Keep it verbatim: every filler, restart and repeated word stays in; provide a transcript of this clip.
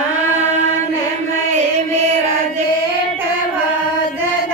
मैं मेरा जेठ।